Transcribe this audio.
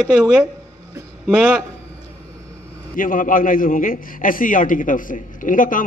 लेते हुए मैं ये वहाँ ऑर्गेनाइजर होंगे SCERT की तरफ से, तो इनका काम।